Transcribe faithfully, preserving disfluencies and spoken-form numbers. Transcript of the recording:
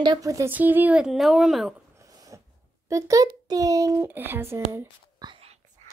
End up with a T V with no remote. But good thing it has an Alexa.